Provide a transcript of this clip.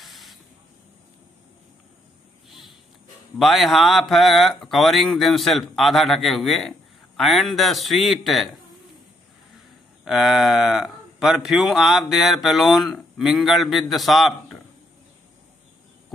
By half covering themselves, आधा ढके हुए, and the sweet perfume of their pollen mingled with the soft.